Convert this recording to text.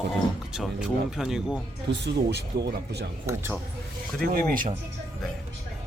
그쵸. 좋은 편이고. 도수도 50도고 나쁘지 않고. 그쵸. 그리고 Prohibition. 네.